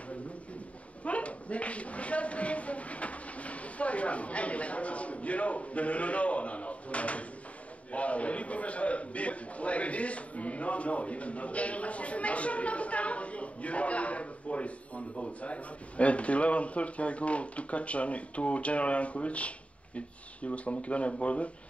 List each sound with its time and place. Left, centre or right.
1.0 s a man's voice: left